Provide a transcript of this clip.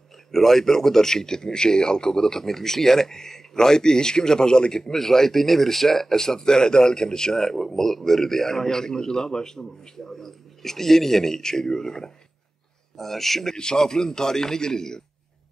Rahipler o kadar şey halkı o kadar tatmin etmişti. Yani rahibi hiç kimse pazarlık etmez. Rahibe ne verirse esnaf derhal kendisine malı verirdi yani. Daha yazmacılığa başlamamıştı. İşte yeni yeni şey diyordu falan. Şimdi sahaflığın tarihine gelince.